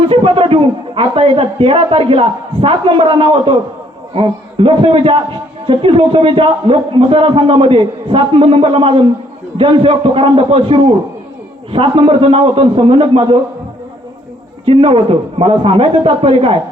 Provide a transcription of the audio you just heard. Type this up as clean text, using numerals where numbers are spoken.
तुळशीपत्र ठेवून आता येत्या 13 तारखेला 7 नंबरला नाव होतं लोकसभेच्या 36 लोकसभेच्या मतदारसंघामध्ये 7 नंबरला माझं जनसेवक तुकाराम डफळ शिरूर 7 नंबरचं नाव होतं आणि संगणक माझं चिन्ह होतं. मला सांगायचं तात्पर्य काय?